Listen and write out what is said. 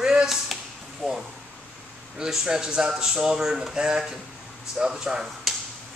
Wrist, pulling. Really stretches out the shoulder and the pec, and still have the triangle.